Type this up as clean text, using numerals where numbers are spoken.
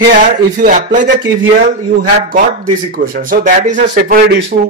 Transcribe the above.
Here, if you apply the KVL, you have got this equation. So that is a separate issue.